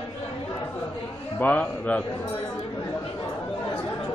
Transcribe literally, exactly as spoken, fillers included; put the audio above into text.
Barato.